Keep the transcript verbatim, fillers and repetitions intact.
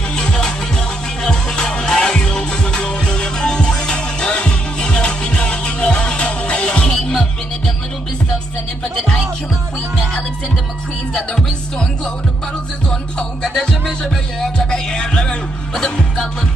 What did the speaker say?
I came up in it a little bit self-centered, but did I kill a queen? Now Alexander McQueen's got the wrist on glow, the bottles is on pole, got that shimmy, shimmy, yeah, shimmy, yeah, shimmy. But the fuck I look.